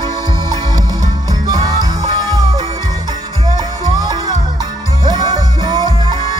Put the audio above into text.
Como mi sola era.